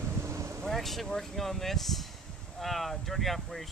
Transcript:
We're actually working on this dirty operation.